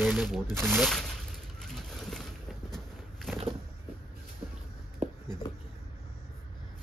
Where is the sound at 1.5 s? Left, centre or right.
Centre.